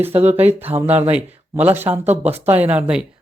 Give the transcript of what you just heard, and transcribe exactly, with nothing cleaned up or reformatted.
सगळं काही थांबणार नाही, मला शांत बसता येणार नाही.